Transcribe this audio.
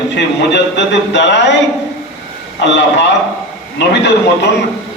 সেই মুজাদ্দিদের দ্বারাই আল্লাহ পাক নবীদের মতন।